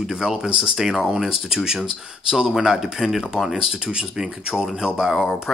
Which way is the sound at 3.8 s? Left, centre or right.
Right.